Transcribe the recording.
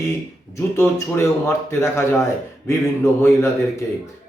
জুতো ছুঁড়েও মারতে দেখা যায় বিভিন্ন মহিলাদেরকে।